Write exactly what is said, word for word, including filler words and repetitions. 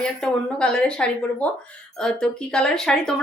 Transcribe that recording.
একটা অন্য কালারের শাড়ি পরবো। তো কি কালারের শাড়ি তোমরা?